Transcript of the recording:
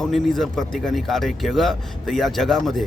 भावनेनी जर प्रत्येकाने कार्य केलं तर या जगामध्ये.